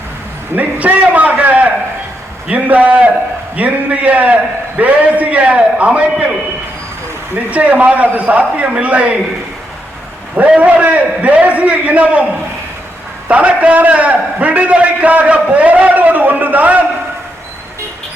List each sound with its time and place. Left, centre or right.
0.5 s a man's voice: right
7.3 s a man's voice: right
10.6 s a man's voice: right
13.2 s a man's voice: right